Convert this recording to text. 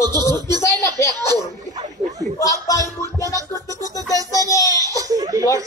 তো শুনতে চাই না, ব্যাক কর। বাবা, মুখটা করতে করতে যাচ্ছে রে।